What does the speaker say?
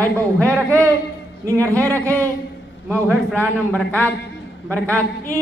Ba uher ake, ningar her ake, ma uher frana barakat, barakat.